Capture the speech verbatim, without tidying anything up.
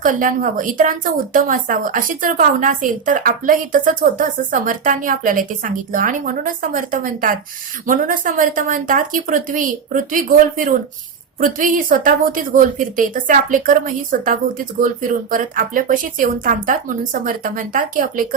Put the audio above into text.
कल्याण व्हावं, इतरांचं उत्तम असावं, अशी जर भावना असेल तर आपलंही तसंच होतं असं समर्थांनी आपल्याला इथे सांगितलं. आणि म्हणूनच समर्थ म्हणतात म्हणूनच समर्थ म्हणतात की पृथ्वी पृथ्वी गोल फिरून पृथ्वी ही स्वतःभोवतीच गोल फिरते, तसे आपले कर्म ही स्वतःभोवतीच गोल फिरून परत आपल्यापाशीच येऊन थांबतात. म्हणून समर्थ म्हणतात की आपले.